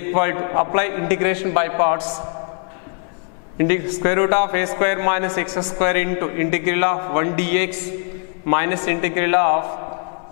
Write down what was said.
Equal to, apply integration by parts, square root of a square minus x square into integral of 1 dx minus integral of